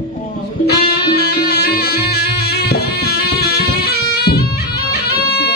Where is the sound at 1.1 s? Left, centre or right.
Left.